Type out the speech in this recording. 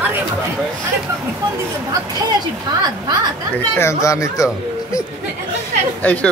আরে কোন দিকে ভাত খাই আসি, ভাত ভাত। জানি তো। এইসব।